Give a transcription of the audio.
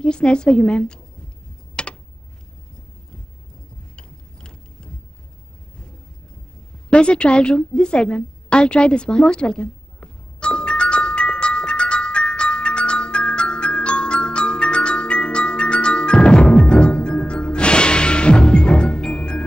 It's nice for you, ma'am. Where's the trial room? This side, ma'am. I'll try this one. Most welcome.